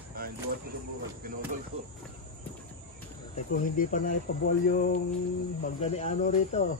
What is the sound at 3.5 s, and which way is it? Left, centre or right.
Speech, left.